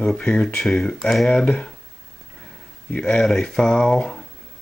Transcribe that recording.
Go up here to add. You add a file.